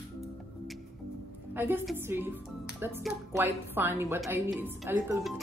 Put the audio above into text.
I guess that's not quite funny, but I mean, it's a little bit.